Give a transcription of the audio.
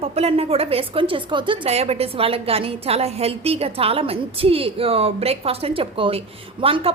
పప్పులన్నా కూడా వేసుకొని చేసుకోవచ్చు. డయాబెటీస్ వాళ్ళకి కానీ చాలా హెల్తీగా చాలా మంచి బ్రేక్ఫాస్ట్ అని చెప్పుకోవాలి. 1 కప్.